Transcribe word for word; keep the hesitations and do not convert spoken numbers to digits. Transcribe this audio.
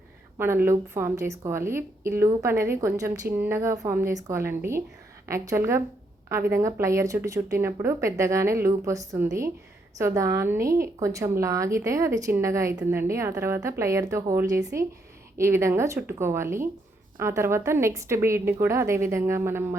మనం loop form చేసుకోవాలి. ఈ లూప్ అనేది కొంచెం చిన్నగా ఫామ్ చేసుకోవాలండి. యాక్చువల్గా ఆ విధంగా ప్లయర్ చుట్టూ చుట్టినప్పుడు పెద్దగానే లూప్ వస్తుంది. సో దాన్ని కొంచెం లాగితే అది చిన్నగా అవుతుందండి. ఆ తర్వాత ప్లయర్తో హోల్డ్ చేసి ఈ విధంగా చుట్టుకోవాలి. ఆ తర్వాత నెక్స్ట్ బీడ్ని కూడా అదే విధంగా మనం.